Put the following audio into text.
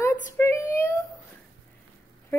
That's for you.